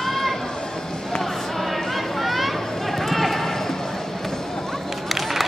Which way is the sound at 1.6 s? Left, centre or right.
Centre.